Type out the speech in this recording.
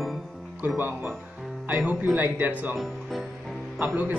कुर्बान हुआ। I hope you like that song. आप लोगों के।